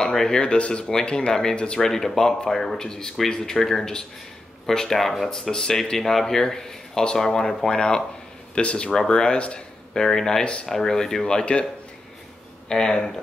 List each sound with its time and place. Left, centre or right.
0.0 s speech: centre
10.7 s speech: centre
12.6 s speech: centre